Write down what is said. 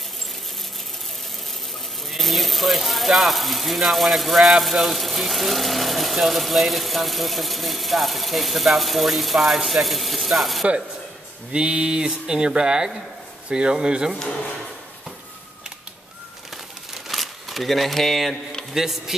When you push stop, you do not want to grab those pieces until the blade has come to a complete stop. It takes about 45 seconds to stop. Put these in your bag so you don't lose them. You're going to hand this piece.